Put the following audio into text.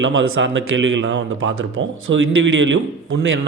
இல்லாமல் அது சார்ந்த கேள்விகள் தான் வந்து பார்த்துருப்போம். ஸோ இந்த வீடியோலையும் முன்னே என்ன